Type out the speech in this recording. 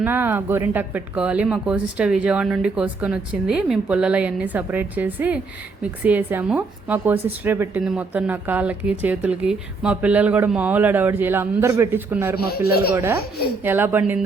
గోరింటాకు పెట్టుకోవాలి. మా కోసిస్టర్ విజయవాడ నుండి కోసుకొని వచ్చింది. మేము పుల్లలు అవన్నీ సపరేట్ చేసి మిక్సీ వేసాము. మా కోసిస్టరే పెట్టింది మొత్తం నా కాళ్ళకి చేతులకి. మా పిల్లలు కూడా మామూలు అడవాడు చేయాలి, అందరూ పెట్టించుకున్నారు. మా పిల్లలు కూడా ఎలా పండిందో.